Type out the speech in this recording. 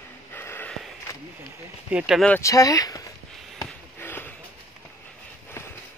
ये टनल अच्छा है।